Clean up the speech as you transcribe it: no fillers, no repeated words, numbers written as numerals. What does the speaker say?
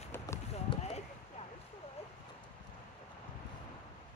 Good. Very good.